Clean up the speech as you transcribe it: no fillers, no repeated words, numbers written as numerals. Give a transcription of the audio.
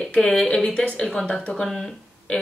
Que evites el contacto con